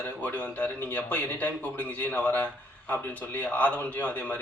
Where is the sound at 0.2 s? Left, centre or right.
Centre.